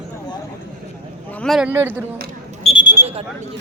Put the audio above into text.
நம்ம ரெண்டு எடுத்துருவோம்.